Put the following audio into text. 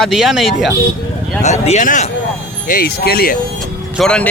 దియా నహీ దియా? దియానా? ఏ ఇస్కే లియే చూడండి.